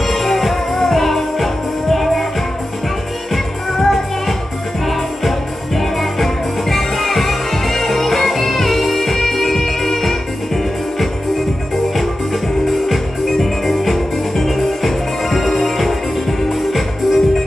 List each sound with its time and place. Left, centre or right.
0.0 s music: centre
3.7 s music: centre
5.8 s music: centre
12.7 s music: centre